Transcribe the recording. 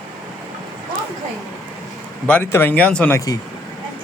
কম খাই। বাড়িতে ভেঙ্গে আনছো নাকি?